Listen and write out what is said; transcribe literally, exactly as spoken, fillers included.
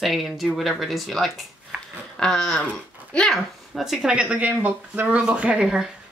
Say and do whatever it is you like. Um, now, let's see, can I get the game book, the rule book out here?